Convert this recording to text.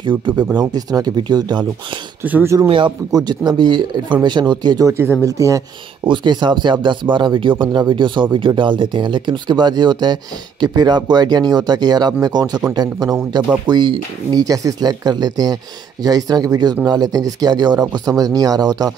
YouTube पे बनाऊँ, किस तरह के वीडियोस डालूँ। तो शुरू शुरू में आपको जितना भी इन्फॉर्मेशन होती है, जो चीज़ें मिलती हैं, उसके हिसाब से आप 10-12 video, 15 video, 100 video डाल देते हैं। लेकिन उसके बाद ये होता है कि फिर आपको आइडिया नहीं होता कि यार अब मैं कौन सा कंटेंट बनाऊँ। जब आप कोई नीच ऐसी सेलेक्ट कर लेते हैं या इस तरह की वीडियोस बना लेते हैं जिसके आगे और आपको समझ नहीं आ रहा होता।